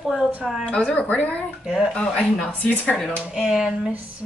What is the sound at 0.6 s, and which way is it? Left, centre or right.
Speech, left.